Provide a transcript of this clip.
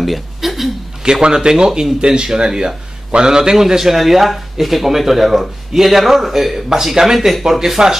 También, que es cuando tengo intencionalidad. Cuando no tengo intencionalidad es que cometo el error. Y el error básicamente es porque fallo.